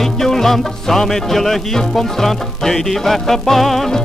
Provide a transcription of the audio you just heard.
Uit jou land, saam met julle hier kom strand, jy die weg gebaan.